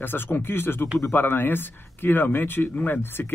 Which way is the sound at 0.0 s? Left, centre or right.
Left.